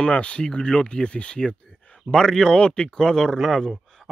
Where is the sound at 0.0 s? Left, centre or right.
Left.